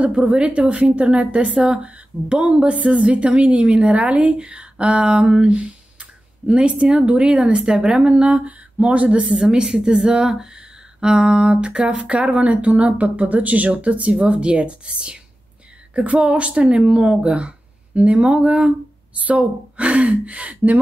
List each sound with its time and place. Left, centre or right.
0.0 s a woman's voice: right
5.5 s speech: right
9.3 s a woman's voice: right
12.1 s a woman's voice: right